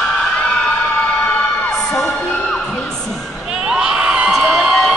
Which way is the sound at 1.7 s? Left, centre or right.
Centre.